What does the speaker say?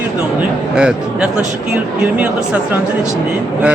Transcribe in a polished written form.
Doğumluyum. Evet. Yaklaşık 20 yıldır satrancın içindeyim.